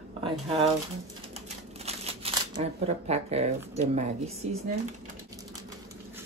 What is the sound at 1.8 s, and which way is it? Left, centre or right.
Shuffling cards, right.